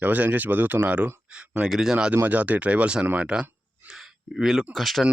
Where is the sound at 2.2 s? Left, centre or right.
Right.